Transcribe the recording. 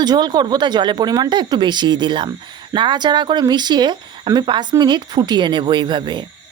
ঝোল করবো তাই জলের পরিমাণটা একটু বেশিই দিলাম। নাড়াচাড়া করে মিশিয়ে আমি 5 মিনিট ফুটিয়ে নেব এইভাবে।